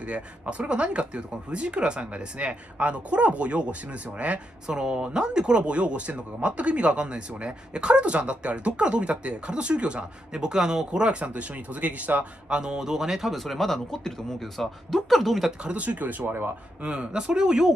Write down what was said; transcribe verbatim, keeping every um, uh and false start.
で、まあ、それが何かっていうと、この藤倉さんがですね、あの、コラボを擁護してるんですよね。その、なんでコラボを擁護してんのかが全く意味がわかんないんですよね。え、カルトじゃん。だってあれ、どっからどう見たってカルト宗教じゃん。で、僕あの、コロアキさんと一緒に突撃した、あの、動画ね、多分それまだ残ってると思うけどさ、どっからどう見たってカルト宗教でしょ、あれは。うん。だそれを擁護